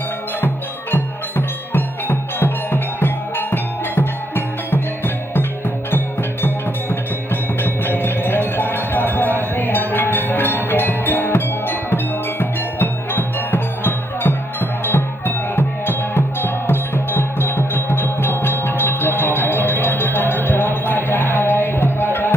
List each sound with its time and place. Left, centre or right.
0.9 s music: left